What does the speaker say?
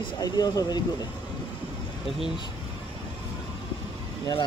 This idea also very good. The hinge. Yeah lah.